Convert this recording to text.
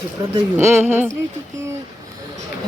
Продают браслетики.